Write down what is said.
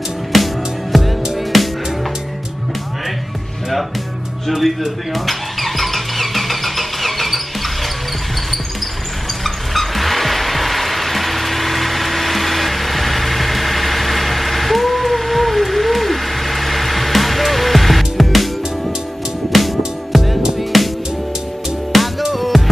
Ready? Yeah. Should I leave the thing on?